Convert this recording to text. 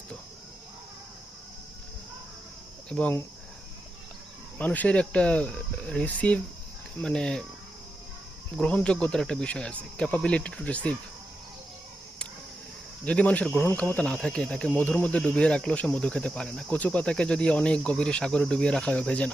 এবং মানুষের একটা রিসিভ মানে গ্রহণযোগ্যতার একটা বিষয় আছে, capability to receive. যদি মানুষের গ্রহণ ক্ষমতা না থাকে, তাকে মধুর মধ্যে ডুবিয়ে রাখলেও সে মধু খেতে পারে না। কচু পাতাকে যদি অনেক গভীরে সাগরে ডুবিয়ে রাখা হয়, ভেজে না।